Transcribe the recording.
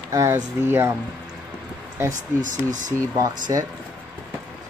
As the SDCC box set.